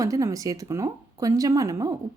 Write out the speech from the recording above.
வந்து நம்ம சேர்த்துக்கணும். கொஞ்சமாக நம்ம உப்பு.